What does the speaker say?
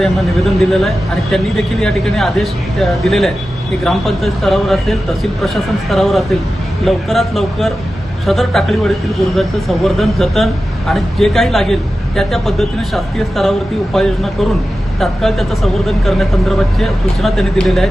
यांना निवेदन दिलेलं आहे आणि त्यांनी देखील या ठिकाणी आदेश दिलेले आहेत की ग्रामपंचायत स्तरावर असेल, तहसील प्रशासन स्तरावर असेल, लवकरात लवकर सदर टाकळीवाडीतील बुरुजाचं संवर्धन, जतन आणि जे काही लागेल त्या त्या पद्धतीने शासकीय स्तरावरती उपाययोजना करून तात्काळ त्याचं संवर्धन करण्यासंदर्भातच्या सूचना त्यांनी दिलेल्या आहेत.